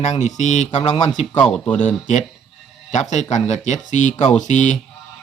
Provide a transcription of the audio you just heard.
นั่งนี่4กำลังวัน19ตัวเดิน7จับใส่กันก็7494